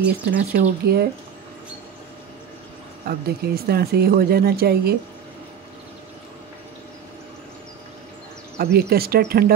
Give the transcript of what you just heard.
ये इस तरह से हो गया है। अब देखें इस तरह से ये हो जाना चाहिए। अब ये कस्टर्ड ठंडा।